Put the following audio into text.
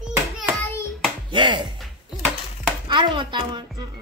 Yeah. I don't want that one. Mm-mm.